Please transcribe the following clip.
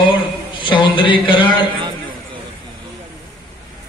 और सौंदर्यीकरण।